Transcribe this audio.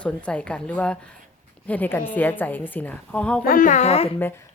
สนใจกันหรือว่า เฮ็ดให้กันเสียใจจั่งซี้นะเพราะเราคนเป็นพ่อเป็นแม่